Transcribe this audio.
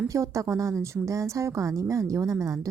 피웠다거나 하는 중대한 사유가 아니면 이혼하면 안